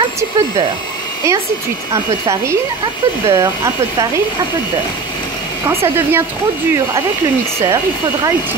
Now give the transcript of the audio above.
Un petit peu de beurre. Et ainsi de suite. Un peu de farine, un peu de beurre, un peu de farine, un peu de beurre. Quand ça devient trop dur avec le mixeur, il faudra utiliser